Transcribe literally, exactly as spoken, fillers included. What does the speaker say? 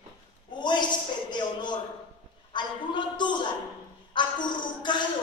Huésped de honor. Algunos dudan, acurrucados.